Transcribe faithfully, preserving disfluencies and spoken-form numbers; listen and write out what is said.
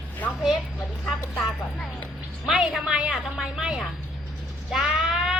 น้องเพชรสวัสดีค่ะคุณตาก่อน ไม่ทำไมอ่ะทำไมไม่อ่ะ จ้า